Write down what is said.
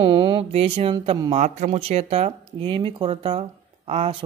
వేసినంత మాత్రము చేత ఏమి కొరత? ఆ.